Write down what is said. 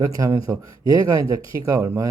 이렇게 하면서 얘가 이제 키가 얼마야?